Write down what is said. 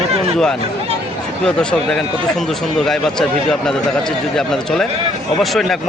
নতুন জোয়ান। সুপ্রিয় দর্শক, দেখেন কত সুন্দর সুন্দর গাই বাচ্চার ভিডিও আপনাদের দেখাচ্ছি। যদি আপনাদের চলে অবশ্যই।